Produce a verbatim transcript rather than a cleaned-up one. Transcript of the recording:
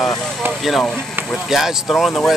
Uh, you know, with guys throwing the way.